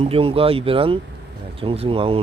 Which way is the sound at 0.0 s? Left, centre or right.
Right.